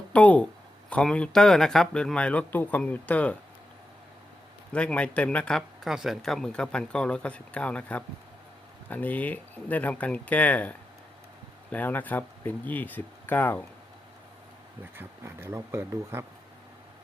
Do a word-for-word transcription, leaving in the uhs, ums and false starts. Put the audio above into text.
ตู้คอมพิวเตอร์นะครับเรือนไมล์รถตู้คอมพิวเตอร์ เลขไมล์เต็มนะครับ เก้าแสนเก้าหมื่นเก้าพันเก้าร้อยเก้าสิบเก้า นะครับ อันนี้ได้ทำการแก้แล้วนะครับ เป็น ยี่สิบเก้า นะครับเดี๋ยวลองเปิดดูครับ